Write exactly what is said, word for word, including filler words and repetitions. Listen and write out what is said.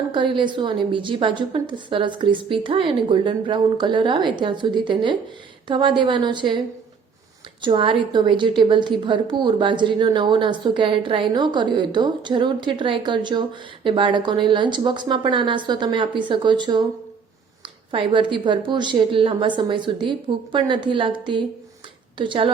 કરી લેશું અને બીજી બાજુ પણ સરસ ક્રિસ્પી થાય અને golden brown colour આવે ત્યાં સુધી તેને થવા દેવાનો છે. જો આ રીતનો વેજીટેબલથી ભરપૂર બાજરીનો નવો નાસ્તો ક્યારેય ટ્રાય ન કર્યો હોય તો જરૂરથી ટ્રાય કરજો અને બાળકોને લંચ બોક્સમાં પણ આ નાસ્તો તમે આપી શકો છો. ફાઈબરથી ભરપૂર છે એટલે લાંબા સમય સુધી ભૂખ પણ નથી લાગતી. તો ચાલો.